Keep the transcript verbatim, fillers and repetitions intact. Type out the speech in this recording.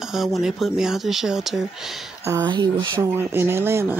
Uh, when they put me out the shelter, uh, he was showing in Atlanta.